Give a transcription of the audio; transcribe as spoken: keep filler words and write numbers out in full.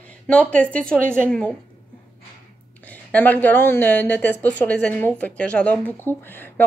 Non testé sur les animaux. La marque Delon ne, ne teste pas sur les animaux, fait que j'adore beaucoup.